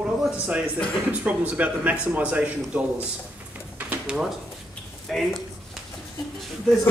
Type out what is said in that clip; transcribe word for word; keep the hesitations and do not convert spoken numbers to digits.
What I'd like to say is that Wickham's problem is about the maximisation of dollars, all right? And there's